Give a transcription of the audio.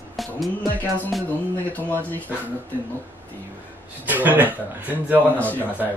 どんだけ遊んでどんだけ友達できたと思ってんのっていう。ちょっと分かんなかったな。全然分かんなかったな、最後。